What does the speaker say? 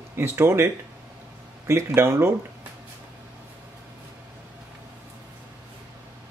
Install it. Click download.